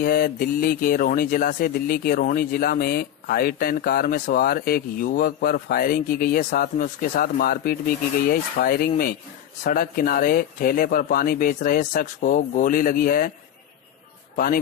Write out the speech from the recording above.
है दिल्ली के रोहिणी जिला से। दिल्ली के रोहिणी जिला में i10 car में सवार एक युवक पर फायरिंग की गई है, साथ में उसके साथ मारपीट भी की गई है। इस फायरिंग में सड़क किनारे ठेले पर पानी बेच रहे शख्स को गोली लगी है। पानी।